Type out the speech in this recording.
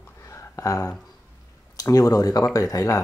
Như vừa rồi thì các bác có thể thấy là.